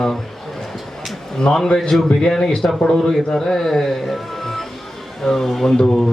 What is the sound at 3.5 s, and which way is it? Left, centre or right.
A man's voice, centre.